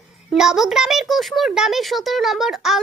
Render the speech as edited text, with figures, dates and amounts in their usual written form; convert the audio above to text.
নবগ্রামের কুশমুর গ্রামের 17 নম্বর।